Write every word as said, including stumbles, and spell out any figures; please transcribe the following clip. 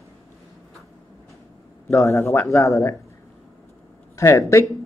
Rồi là các bạn ra rồi đấy. Thể tích.